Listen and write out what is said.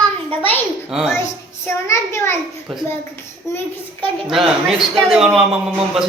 આમ દબાઈ પછી સેવ નાખ દેવાની, મિક્સ કરી. ના, મિક્સ કરી દેવાનું આમ આમ આમ. પછી.